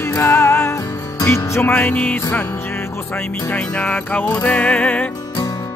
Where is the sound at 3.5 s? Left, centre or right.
Centre.